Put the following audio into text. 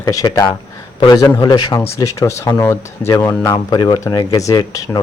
সেটা, প্রয়োজন হলে সংশ্লিষ্ট সনদ যেমন নাম পরিবর্তনের গেজেট।